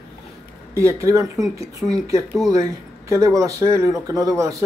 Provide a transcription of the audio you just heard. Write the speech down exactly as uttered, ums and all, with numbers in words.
Y escriban sus sus inquietudes, qué debo de hacer y lo que no debo de hacer.